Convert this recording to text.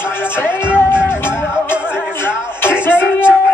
Say yeah. Say yeah.